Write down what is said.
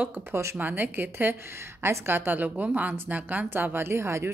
Կփոշմանեք, եթե այս կատալոգում անձնական ծավալի 100